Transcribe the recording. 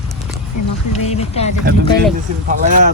এই মাছের বেরি ভিতরে আজ লুকাই। ফালায়া।